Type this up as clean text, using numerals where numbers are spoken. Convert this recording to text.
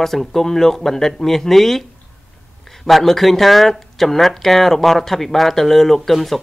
សង្គមលោកបណ្ឌិតមាសនី បាទមើលឃើញថាចំណាត់ការរបស់រដ្ឋាភិបាលទៅលើលោកកឹមសុ